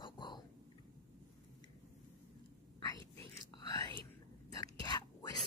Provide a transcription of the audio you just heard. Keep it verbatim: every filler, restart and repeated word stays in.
Coco. I think I'm the cat whisperer.